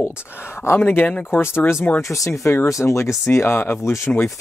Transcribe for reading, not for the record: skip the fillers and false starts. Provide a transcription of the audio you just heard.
And again, of course, there is more interesting figures in Legacy Evolution Wave